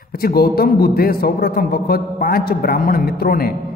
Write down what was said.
પછી ગૌતમ બુદ્ધે સૌપ્રથમ વખત 5 બ્રાહ્મણ મિત્રોને